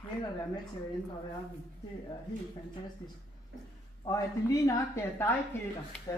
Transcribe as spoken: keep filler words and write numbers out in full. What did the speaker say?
Peter, der er med til at ændre verden. Det er helt fantastisk. Og at det lige nok det er dig, Peter, der.